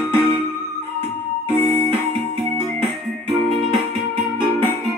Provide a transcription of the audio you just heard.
(no speech)